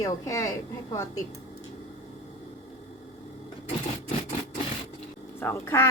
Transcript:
กี่ยวแค่ให้พอติด สองข้าง